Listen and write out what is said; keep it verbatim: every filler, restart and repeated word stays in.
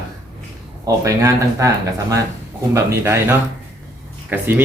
ออกไปงานต่างๆ ก็สามารถคุมแบบนี้ได้เนาะ ก็สิมี